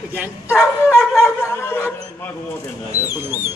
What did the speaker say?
Again. Michael Walker, put him on.